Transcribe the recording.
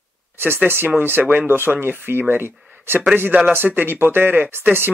Se stessimo inseguendo sogni effimeri, se presi dalla sete di potere stessimo